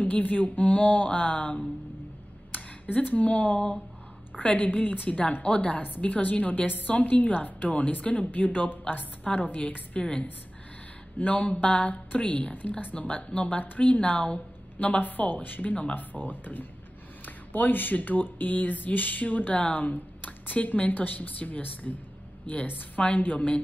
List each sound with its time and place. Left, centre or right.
0.0 s a woman's voice: left
2.5 s a woman's voice: left
9.9 s a woman's voice: left
11.1 s a woman's voice: left